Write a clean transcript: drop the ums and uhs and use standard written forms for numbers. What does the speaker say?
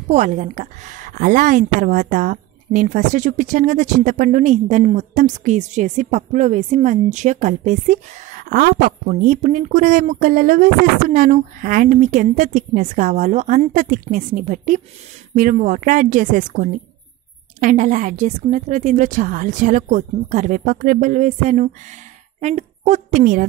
పోవాలి కనుక. అలా అయిన తర్వాత నేను ఫస్ట్ చూపించాను కదా చింతపండుని, దాన్ని మొత్తం స్క్వీజ్ చేసి పప్పులో వేసి మంచిగా కలిపేసి ఆ పప్పుని ఇప్పుడు నేను కూరగాయ ముక్కలలో వేసేస్తున్నాను. అండ్ మీకు ఎంత థిక్నెస్ కావాలో అంత థిక్నెస్ని బట్టి మీరు వాటర్ యాడ్ చేసేసుకోండి. అండ్ అలా యాడ్ చేసుకున్న తర్వాత ఇందులో చాలా చాలా కరివేపాకు రెబ్బలు వేసాను అండ్ కొత్తిమీర.